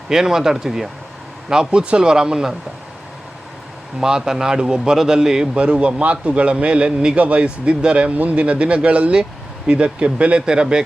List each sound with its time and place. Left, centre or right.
0.1 s a man's voice: centre
4.0 s a man's voice: centre
5.5 s speech: right